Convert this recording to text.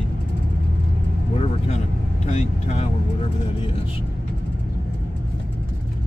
Whatever kind of tank, tower, whatever that is.